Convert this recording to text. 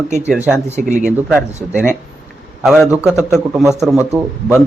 ಚಿರಶಾಂತಿ ಸಿಗಲಿ ಎಂದು ಪ್ರಾರ್ಥಿಸುತ್ತೇನೆ. ಅವರ ದುಃಖ ತಪ್ತ ಕುಟುಂಬಸ್ಥರು ಮತ್ತು ಬಂಧು.